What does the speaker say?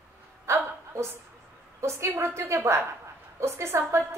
अब उसकी मृत्यु के बाद उसकी संपत्ति।